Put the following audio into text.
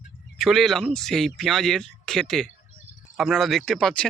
চলে এলাম সেই পেঁয়াজের ক্ষেতে। আপনারা দেখতে পাচ্ছেন।